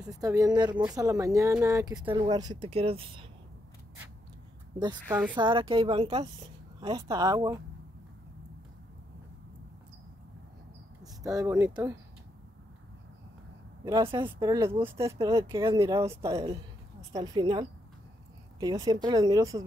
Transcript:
Está bien hermosa la mañana. Aquí está el lugar si te quieres descansar. Aquí hay bancas. Ahí está agua. Está de bonito. Gracias, espero les guste. Espero que hayan mirado hasta el final. Que yo siempre les miro sus